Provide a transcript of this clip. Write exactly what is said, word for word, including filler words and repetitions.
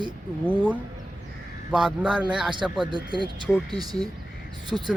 ऊन बाधणार नाही अशा पद्धतीने एक छोटीशी सूचना.